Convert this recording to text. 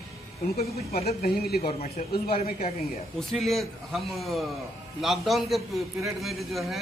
उनको भी कुछ मदद नहीं मिली गवर्नमेंट से, उस बारे में क्या कहेंगे आप? उसीलिए हम लॉकडाउन के पीरियड में भी जो है।